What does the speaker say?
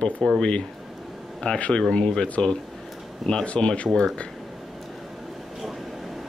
Before we actually remove it, so not so much work.